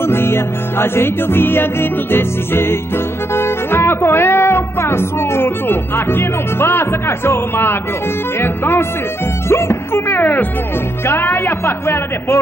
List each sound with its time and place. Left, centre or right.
0.0 s music: left